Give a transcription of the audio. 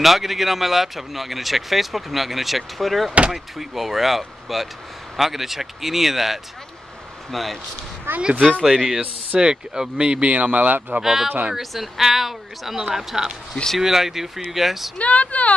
I'm not going to get on my laptop. I'm not going to check Facebook. I'm not going to check Twitter. I might tweet while we're out, but I'm not going to check any of that tonight. Because this lady is sick of me being on my laptop all the time. Hours and hours on the laptop. You see what I do for you guys? No, no.